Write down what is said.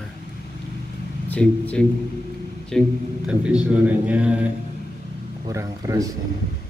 Cek cek cek, tapi suaranya kurang keras ya.